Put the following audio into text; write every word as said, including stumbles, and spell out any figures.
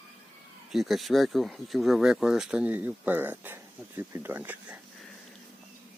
Кілька цвяхів, які вже використані, і вперед. Оці піддончики.